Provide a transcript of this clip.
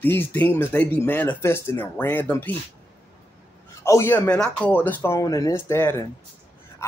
These demons, they be manifesting in random people. Oh yeah, man, I called this phone and this, that, and